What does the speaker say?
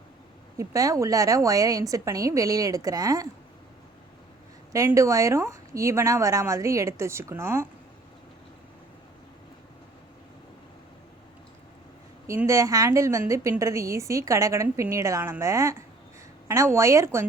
இப்போ உள்ளார ஒயரை இன்சர்ட் பண்ணி வெளியில் எடுக்கிறேன். ரெண்டு ஒயரும் ஈவனாக வரா மாதிரி எடுத்து வச்சுக்கணும். இந்த ஹேண்டில் வந்து பின்னுறது ஈஸி, கடகடன் பின்னிடலாம் நம்ம. ஆனால் ஒயர் கொஞ்சம்.